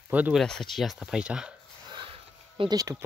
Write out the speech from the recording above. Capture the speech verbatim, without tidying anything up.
Pădurea asta, ce e asta pe aici? Uite și tu.